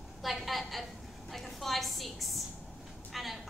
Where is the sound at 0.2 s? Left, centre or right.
Centre.